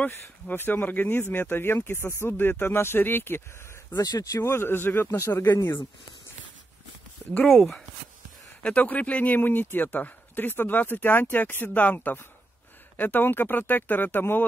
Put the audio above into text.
Во всем организме, это венки, сосуды, это наши реки, за счет чего живет наш организм. Grow – это укрепление иммунитета, 320 антиоксидантов, это онкопротектор, это молодость.